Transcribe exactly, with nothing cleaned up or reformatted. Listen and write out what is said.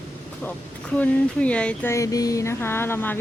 ขอบคุณผู้ใหญ่ใจดีนะคะ เรามา